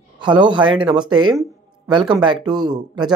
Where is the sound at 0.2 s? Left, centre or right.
Centre.